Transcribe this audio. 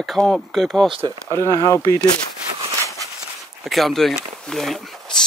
I can't go past it. I don't know how B did it. Okay, I'm doing it. I'm doing it.